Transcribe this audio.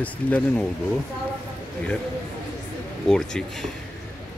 Pestillerin olduğu yer. Orçik.